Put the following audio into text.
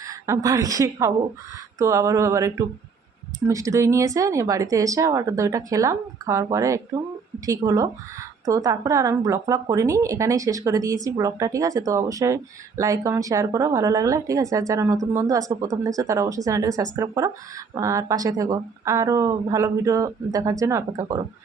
আমি বাড়ি গিয়ে খাবো। তো আবারও আবার একটু মিষ্টি দই নিয়ে এসে নিয়ে বাড়িতে এসে আবার দইটা খেলাম, খাওয়ার পরে একটু ঠিক হলো। তো তারপরে আর আমি ব্লগ ফ্লগ করিনি, এখানেই শেষ করে দিয়েছি ব্লগটা, ঠিক আছে। তো অবশ্যই like comment share করো ভালো লাগলে, ঠিক আছে। আর যারা নতুন বন্ধু আজকে প্রথম দেখছো তারা অবশ্যই চ্যানেলটাকে সাবস্ক্রাইব করো আর পাশে থেকো, আরও ভালো ভিডিও দেখার জন্য অপেক্ষা করো।